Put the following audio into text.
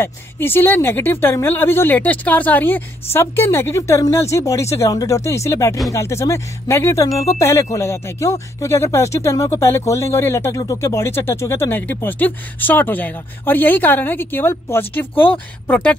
इसीलिए negative terminal, अभी जो लेटेस्ट कार्स आ रही हैं सबके नेगेटिव टर्मिनल ही बॉडी से ग्राउंडेड होते हैं, इसीलिए बैटरी निकालते समय नेगेटिव टर्मिनल को पहले खोला जाता है। क्यों? क्योंकि अगर पॉजिटिव टर्मिनल को पहले खोल देंगे और ये लटक लुटक के बॉडी से टच हो गया तो negative positive short हो जाएगा। और यही कारण है कि केवल पॉजिटिव को प्रोटेक्ट।